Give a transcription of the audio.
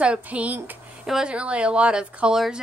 So pink. It wasn't really a lot of colors.